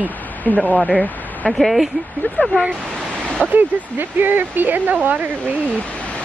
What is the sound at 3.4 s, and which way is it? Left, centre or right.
Speech, right.